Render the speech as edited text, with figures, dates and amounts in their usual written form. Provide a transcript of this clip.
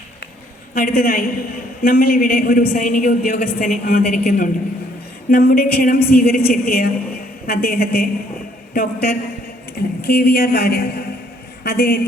അടുത്തതായി നമ്മളിവിടെ ഒരു സൈനിക ഉദ്യോഗസ്ഥനെ ആദരിക്കുന്നുണ്ട്. നമ്മുടെ ക്ഷണം സ്വീകരിച്ചെത്തിയ അദ്ദേഹത്തെ, doctor KVR Warrier, അദ്ദേഹത്തെ.